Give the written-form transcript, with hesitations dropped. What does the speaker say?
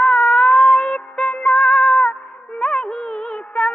इतना नहीं।